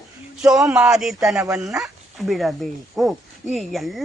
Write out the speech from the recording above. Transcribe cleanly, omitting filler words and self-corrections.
ಸೋಮಾರಿತನವನ್ನು ಬಿಡಬೇಕು. ಈ ಎಲ್ಲ.